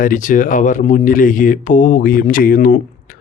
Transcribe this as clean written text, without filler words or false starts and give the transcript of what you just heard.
അവർ മുന്നിലേക്ക് പോവുകയും ചെയ്യുന്നു.